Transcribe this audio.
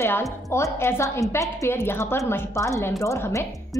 दयाल और as a impact player यहाँ पर महिपाल लोमरोर हमें।